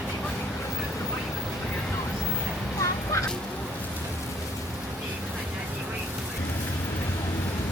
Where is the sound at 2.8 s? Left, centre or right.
Left.